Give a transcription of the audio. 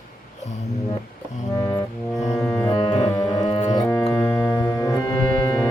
Hum, hum, hum.